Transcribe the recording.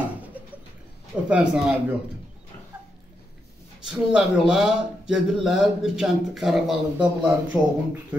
Öpərsən, ayıb yoxdur. Çıxırlar yola, gedirlər, bir kənd xarabalıqda bunları çoxunu tutur.